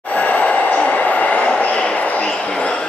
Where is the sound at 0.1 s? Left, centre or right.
Left.